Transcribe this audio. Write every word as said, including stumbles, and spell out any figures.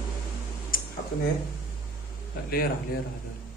حاطين إيه؟ لا، ليرة ليرة هذول.